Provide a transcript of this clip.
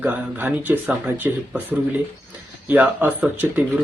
घाणीचे साम्राज्य हे पसरविले. या अस्वच्छतेविरुद्ध.